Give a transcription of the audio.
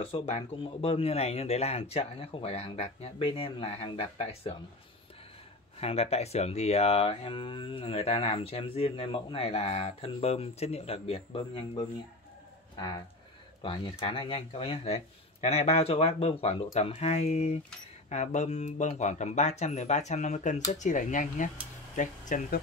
Shop bán cũng mẫu bơm như này nhưng đấy là hàng chợ nhé, không phải là hàng đặt nhé. Bên em là hàng đặt tại xưởng. Hàng đặt tại xưởng thì người ta làm cho em riêng cái mẫu này là thân bơm chất liệu đặc biệt, bơm nhanh bơm nhẹ, tỏa nhiệt khá là nhanh các bác nhé. Đấy, cái này bao cho bác bơm khoảng độ tầm bơm khoảng tầm 300 đến 350 cân, rất chi là nhanh nhé. Đây, chân khớp.